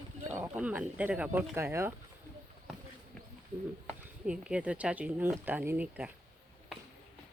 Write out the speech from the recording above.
조금만 내려가 볼까요? 여기에도 자주 있는 것도 아니니까.